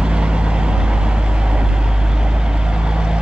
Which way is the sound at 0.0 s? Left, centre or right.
Right.